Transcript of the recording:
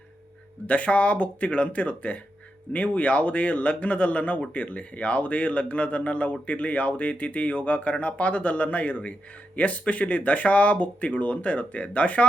ದಶಾಭುಕ್ತಿಗಳಂತಿರುತ್ತೆ. ನೀವು ಯಾವುದೇ ಲಗ್ನದಲ್ಲನ್ನ ಹುಟ್ಟಿರಲಿ, ಯಾವುದೇ ಲಗ್ನದನ್ನೆಲ್ಲ ಹುಟ್ಟಿರಲಿ, ಯಾವುದೇ ತಿಥಿ, ಯೋಗ, ಕರಣ, ಪಾದದಲ್ಲನ್ನ ಇರಲಿ, ಎಸ್ಪೆಷಲಿ ದಶಾಭುಕ್ತಿಗಳು ಅಂತ ಇರುತ್ತೆ. ದಶಾ.